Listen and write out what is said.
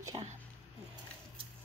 Cat.